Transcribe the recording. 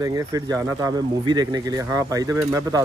देंगे। फिर जाना था हमें मूवी देखने के लिए। हाँ भाई तो मैं बता।